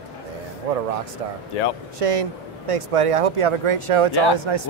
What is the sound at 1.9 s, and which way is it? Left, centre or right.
Speech, right.